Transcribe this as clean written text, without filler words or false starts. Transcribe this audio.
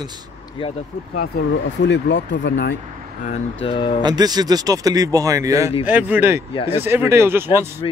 Yeah, the footpaths are fully blocked overnight, and this is the stuff they leave behind, yeah? Every day. Yeah, is this every day or just once?